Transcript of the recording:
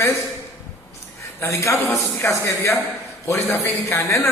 Τα δικά του φασιστικά σχέδια, χωρίς να αφήνει κανένα.